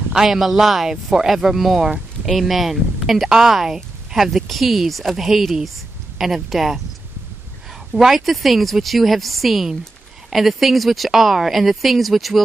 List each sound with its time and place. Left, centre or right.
0.1 s speech: centre
7.9 s speech: centre